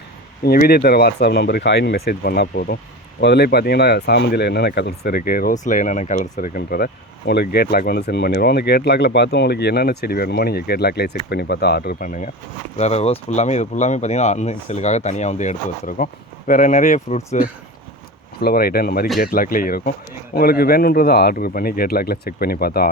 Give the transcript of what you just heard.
நீங்கள் வீடியோ தர வாட்ஸ்அப் நம்பருக்கு ஹாய்னு மெசேஜ் பண்ணால் போதும். முதல்ல பார்த்தீங்கன்னா சாமந்தியில் என்னென்ன கலர்ஸ் இருக்குது, ரோஸில் என்னென்ன கலர்ஸ் இருக்குன்றதை உங்களுக்கு கேட்லாக் வந்து சென்ட் பண்ணிடுவோம். அந்த கேட்லாக்கில் பார்த்து உங்களுக்கு என்னென்ன செடி வேணுமோ நீங்கள் கேட்லாக்லேயே செக் பண்ணி பார்த்து ஆர்டர் பண்ணுங்கள். வேறு ரோஸ் ஃபுல்லாமே இது ஃபுல்லாமே பார்த்தீங்கன்னா ஆன்லைன் சேலுக்காக தனியாக வந்து எடுத்து வச்சுருக்கோம். வேறு நிறைய fruits, flower item இந்த மாதிரி கேட்லாக்லேயே இருக்கும். உங்களுக்கு வேணுன்றதை ஆர்டர் பண்ணி கேட்லாக்கில் செக் பண்ணி பார்த்தா.